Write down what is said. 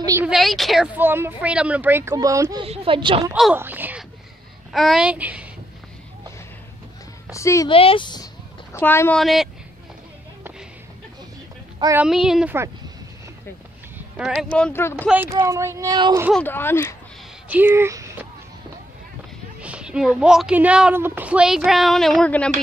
Be very careful. I'm afraid I'm gonna break a bone if I jump. Oh, yeah. All right. See this? Climb on it. All right, I'll meet you in the front. All right, I'm going through the playground right now. Hold on. Here. And we're walking out of the playground, and we're gonna be